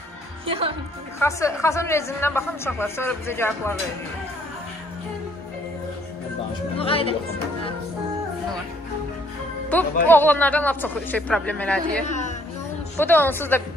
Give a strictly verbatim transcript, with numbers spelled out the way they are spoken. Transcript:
Xası, xasın rezilindən baxın uşaqlar, sonra bizə gəlib qulaq verin. Mən danışmıram. Yoxum. Bu, bu oğlanlardan lap çox şey problem elədi. Bu da onsuz da.